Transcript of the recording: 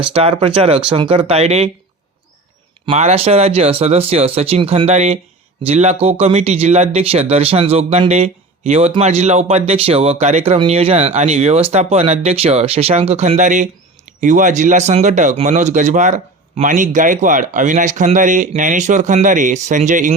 Star प्रचारक शंकर तायडे, महाराष्ट्र राज्य सदस्य सचिन खंदारे, जिल्हा को कमिटी जिल्हाध्यक्ष दर्शन जोगदंडे, यवतमाळ जिल्हा उपाध्यक्ष व कार्यक्रम नियोजन आणि व्यवस्थापन अध्यक्ष शशांक खंदारे, युवा जिल्हा संघटक मनोज गजभार, माणिक गायकवाड, अविनाश खंदारे, ज्ञानेश्वर खंदारे, संजय.